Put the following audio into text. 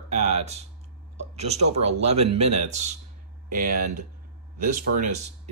At just over 11 minutes, and this furnace